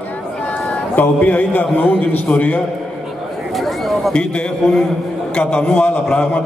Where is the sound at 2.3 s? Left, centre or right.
Left.